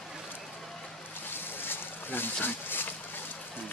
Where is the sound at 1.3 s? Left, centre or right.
Left.